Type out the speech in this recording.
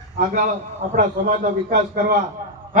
આગળ આપણા સમાજનો વિકાસ કરવા.